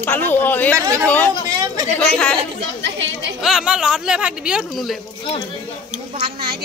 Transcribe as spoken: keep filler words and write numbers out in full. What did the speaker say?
পালো। অঁ, এই মিঠৈ মিঠৈ খাই। অ, আমাৰ ল'ৰাটোলে ভাগ দিবি। অ, ধুনুলে। ভাগ নাই।